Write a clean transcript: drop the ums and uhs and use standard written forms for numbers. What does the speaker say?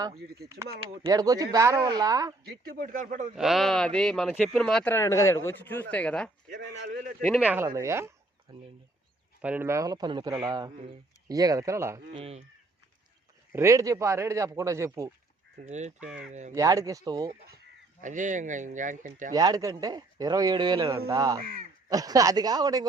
ఏడకొచ్చి బేరం వల్ల అది మనం చెప్పిన మాత్రమే కదా, ఇక్కడికి వచ్చి చూస్తే కదా. ఎన్ని మేకలు అన్నయ్యా? 12. 12 మేకలు, 12 పిల్లలా? ఇయ్యే కదా పిల్లలా? రేటు చెప్పు, ఆ రేటు చెప్పకుండా చెప్పు. యాడికి ఇస్తావు? అదే. యాడికంటే? యాడికంటే 27,000 అంట. అది కాకుండా.